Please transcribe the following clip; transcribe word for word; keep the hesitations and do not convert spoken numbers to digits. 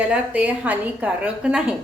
ते हानिकारक नाही.